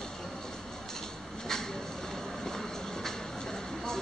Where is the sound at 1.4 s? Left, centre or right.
Centre.